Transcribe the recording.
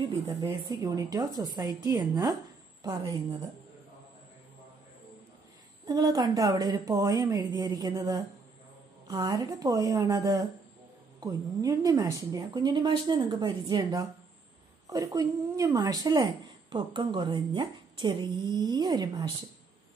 Be the basic unit of society എന്ന് പറയുന്നത്. നിങ്ങൾ കണ്ടോ അവിടെ ഒരു പോയം എഴുതിയിരിക്കുന്നത്? ആരുടെ പോയമാണത്? കുഞ്ഞുണ്ണി മാഷിന്റെ. കുഞ്ഞുണ്ണി മാഷിനെ നിങ്ങൾക്ക് പരിചയമുണ്ടോ? ഒരു കുഞ്ഞു മാഷല്ലേ, പൊക്കം കുറഞ്ഞ ചെറിയൊരു മാഷ്.